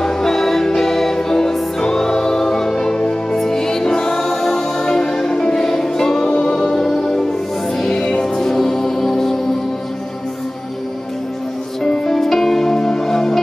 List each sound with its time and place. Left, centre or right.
0.0 s music: centre
11.8 s music: centre